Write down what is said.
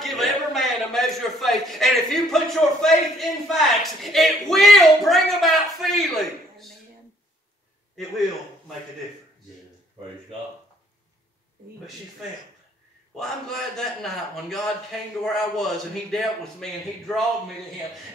Give every man a measure of faith. And if you put your faith in facts, it will bring about feelings. Amen. It will make a difference. Yeah. Praise God. But she felt. Well, I'm glad that night when God came to where I was and He dealt with me and He drawed me to Him.